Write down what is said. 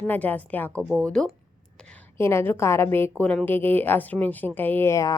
ಜಾಸ್ತಿ ಹಾಕೋಬೋದು. ಏನಾದರೂ ಖಾರ ಬೇಕು ನಮಗೆ, ಹಸಿರು ಮೆಣಸಿನ್ಕಾಯಿ.